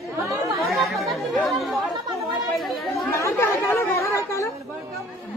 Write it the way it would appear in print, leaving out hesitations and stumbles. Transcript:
बाहर के हटा लो, बाहर हटा लो।